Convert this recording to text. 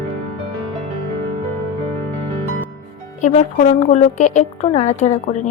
এবার ফোড়নগুলোকে একটু নাড়াচাড়া করে।